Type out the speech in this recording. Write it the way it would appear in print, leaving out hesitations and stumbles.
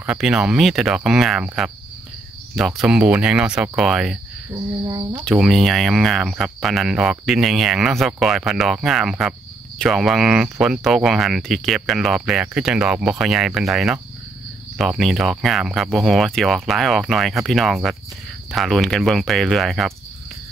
ครับพี่น้อง มีแต่ดอกงามๆ ครับ ดอกสมบูรณ์แฮงเนาะสาวก้อย จูมใหญ่ๆ เนาะ จูมใหญ่ๆ งามๆ ครับ ปานนั้นออกดินแห้งๆ เนาะสาวก้อย ผัดดอกงามครับ ช่วงหว่างฝนตกหว่างหั้นที่เก็บกันรอบแรก คือจั่งดอกบ่ค่อยใหญ่ปานใดเนาะ รอบนี้ดอกงามครับ บ่ฮู้ว่าสิออกหลายออกน้อยครับพี่น้อง ก็ถ้าลุ้นกันเบิ่งไปเรื่อยครับ